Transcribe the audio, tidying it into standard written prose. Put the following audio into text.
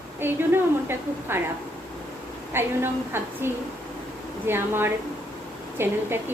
এই জন্য আমার মনটা খুব খারাপ। তাই জন্য আমি ভাবছি যে আমার চ্যানেলটাকে।